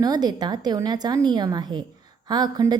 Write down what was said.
न देता तेवण्याचा नियम आहे. हा अखंड.